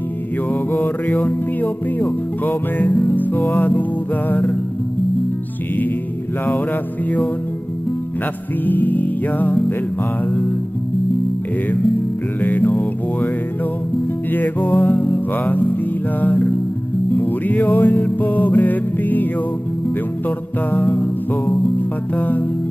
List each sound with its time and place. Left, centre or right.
0.5 s music: left
8.6 s music: left
12.4 s music: left
14.3 s music: left
20.2 s music: left